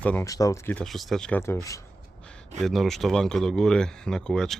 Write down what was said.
Staną kształtki, ta szósteczka to już jedno rusztowanko do góry na kółeczko.